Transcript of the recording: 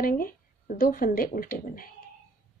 करेंगे, 2 फंदे उल्टे बनाएंगे।